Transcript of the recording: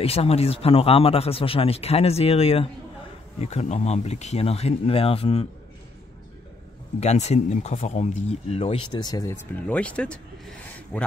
Ich sag mal, dieses Panoramadach ist wahrscheinlich keine Serie. Ihr könnt noch mal einen Blick hier nach hinten werfen. Ganz hinten im Kofferraum, die Leuchte ist ja jetzt beleuchtet. Oder